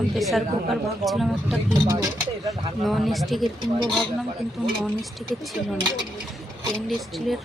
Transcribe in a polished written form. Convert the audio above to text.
Pressure cooker ভাবছিলাম একটা কিনবো, নন স্টিকের কিনবো ভাবলাম, কিন্তু নন স্টিকের ছিল না, স্টেনলেস স্টিলের।